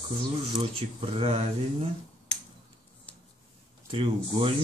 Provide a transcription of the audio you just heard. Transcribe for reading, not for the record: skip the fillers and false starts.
Кружочек, правильно. Треугольник.